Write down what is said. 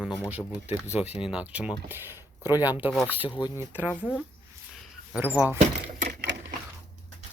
Воно може бути зовсім інакшому. Кролям давав сьогодні траву, рвав.